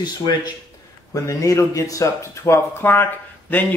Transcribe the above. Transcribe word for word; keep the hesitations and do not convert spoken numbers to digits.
Switch. When the needle gets up to twelve o'clock, then you